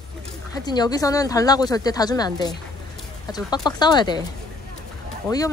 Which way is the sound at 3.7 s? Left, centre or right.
Centre.